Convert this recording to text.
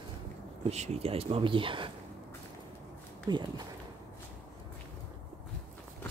Let me show you guys, Bobby. Ayan.